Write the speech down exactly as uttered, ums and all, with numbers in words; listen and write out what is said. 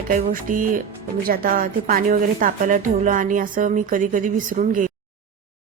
काही गोष्टी म्हणजे आता ते पाणी वगैरे तापायला ठेवलं आणि असं मी कधी कधी विसरून गेले.